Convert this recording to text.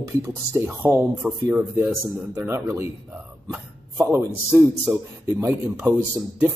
People to stay home for fear of this, and they're not really following suit, so they might impose some